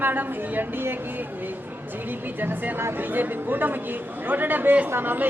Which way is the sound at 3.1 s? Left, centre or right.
Right.